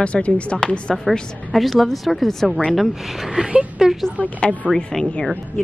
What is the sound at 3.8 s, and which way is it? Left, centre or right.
Speech, centre.